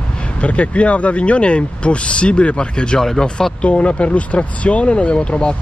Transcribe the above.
Perché qui ad Avignone è impossibile parcheggiare. Abbiamo fatto una perlustrazione, non abbiamo trovato.